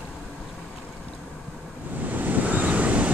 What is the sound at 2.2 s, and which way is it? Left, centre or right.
Waves, right.